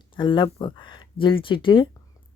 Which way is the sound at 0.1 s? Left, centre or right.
Centre.